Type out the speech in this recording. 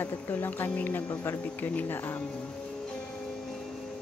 Tatlo lang kaming nagbabarbecue nila amo.